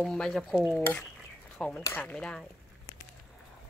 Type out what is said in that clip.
มใบชะพู ของมันขาดไม่ได้